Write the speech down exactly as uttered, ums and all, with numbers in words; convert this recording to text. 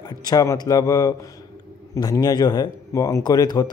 अच्छा मतलब धनिया जो है वो अंकुरित होता।